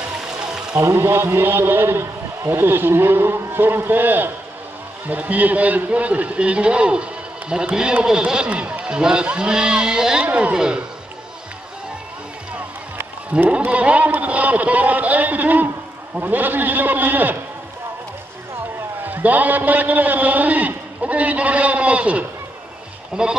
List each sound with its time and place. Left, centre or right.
0.4 s a sound: centre
0.7 s a man's voice: right; by 10.8 s centre
13.3 s a man's voice: right
19.0 s a man's voice: right; by 23.3 s centre